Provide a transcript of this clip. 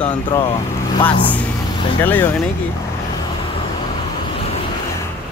Contro. Pas. Bengkelnya yo ngene iki.